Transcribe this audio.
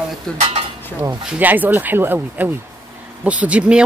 دي عايزه أقول لك حلوة قوي قوي. بصوا دي ب.